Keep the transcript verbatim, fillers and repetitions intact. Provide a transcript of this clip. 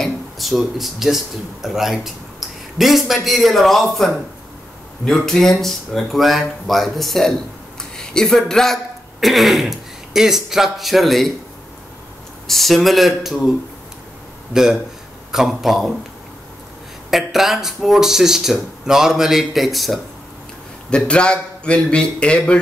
So it's just writing. These materials are often nutrients required by the cell. If a drug is structurally similar to the compound, a transport system normally takes up. The drug will be able